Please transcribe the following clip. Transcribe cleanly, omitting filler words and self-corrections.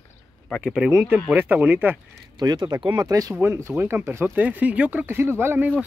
Para que pregunten por esta bonita Toyota Tacoma. Trae su buen camperzote. Sí, yo creo que sí los vale, amigos.